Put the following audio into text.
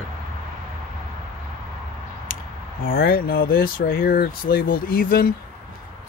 Alright, now this right here, it's labeled even.